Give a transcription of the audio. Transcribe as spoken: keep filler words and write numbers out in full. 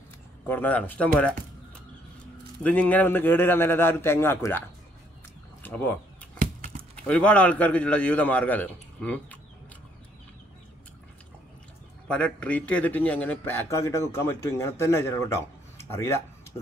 കുറഞ്ഞതാണ് ഇഷ്ടം പോലെ. ഇത് ഇങ്ങനെ വന്ന് കേടുവരാൻ നല്ലതാ, ഒരു തെങ്ങാക്കൂല. അപ്പോൾ ഒരുപാട് ആൾക്കാർക്ക് ഉള്ള ജീവിതമാർഗം അത്. പല ട്രീറ്റ് ചെയ്തിട്ട് ഇനി അങ്ങനെ പാക്കാക്കിയിട്ടൊക്കെ വിൽക്കാൻ പറ്റും ഇങ്ങനെ തന്നെ ചിലപ്പോൾ കേട്ടോ, അറിയില്ല.